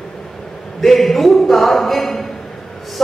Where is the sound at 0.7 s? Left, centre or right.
Centre.